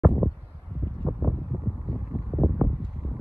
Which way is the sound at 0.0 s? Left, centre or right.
Centre.